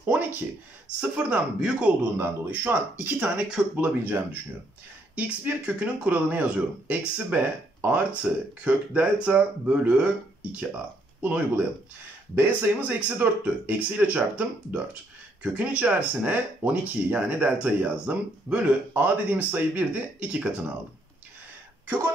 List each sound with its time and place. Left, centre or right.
0.0 s speech: right
2.1 s speech: right
5.1 s speech: right
21.8 s speech: right